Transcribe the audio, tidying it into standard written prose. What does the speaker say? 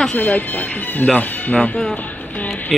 Znaš onaj veliki parking. Da. Tako da. I